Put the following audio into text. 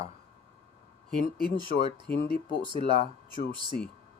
In short, hindi po sila choosy.